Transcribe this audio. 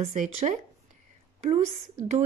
10 plus 2.